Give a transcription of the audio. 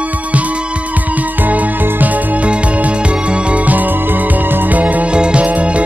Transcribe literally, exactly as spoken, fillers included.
(no speech)